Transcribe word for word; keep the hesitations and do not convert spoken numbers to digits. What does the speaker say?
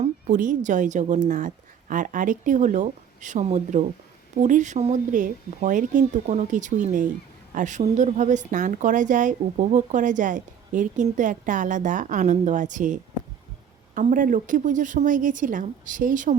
পুরী জয় জগন্নাথ। আর আরেকটি হলো সমুদ্র। পুরীর সমুদ্রে ভয়ের কিন্তু কোনো কিছুই নেই, আর সুন্দরভাবে স্নান করা যায়, উপভোগ করা যায়, এর কিন্তু একটা আলাদা আনন্দ আছে। আমরা লক্ষ্মী পুজোর সময় গেছিলাম, সেই সময়।